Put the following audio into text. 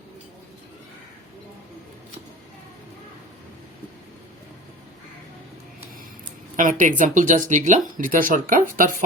আমি একটা example just লিখলাম, রীতা সরকার। তার।